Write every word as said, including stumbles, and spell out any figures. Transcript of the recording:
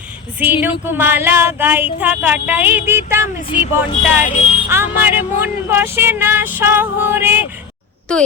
ঝিনুক মালা গাইথা কাটাই দিতাম জীবনটারে, আমার মন বসে না শহরে। তো।